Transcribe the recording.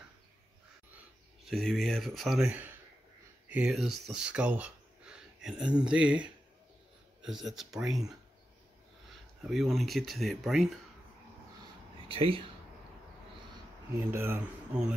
So there we have it, whānau. Here is the skull, and in there is its brain. Now we want to get to that brain, okay, and I want